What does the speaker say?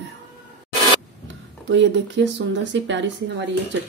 तो ये देखिए सुंदर सी प्यारी सी हमारी ये चटनी।